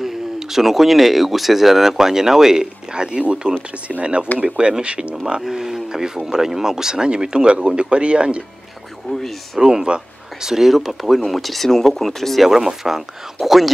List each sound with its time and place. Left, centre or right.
0.0 s speech: centre; by 5.1 s right
5.4 s speech: centre; by 8.5 s right
9.1 s speech: left
9.6 s speech: centre
12.4 s speech: centre